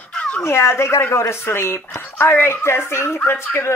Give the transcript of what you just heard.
Yeah, they gotta go to sleep. All right, Desi, let's give